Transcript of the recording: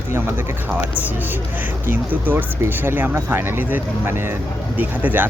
তুই আমাদেরকে খাওয়াচ্ছিস, কিন্তু তোর স্পেশালি আমরা ফাইনালি যে মানে দীঘাতে যাচ্ছি।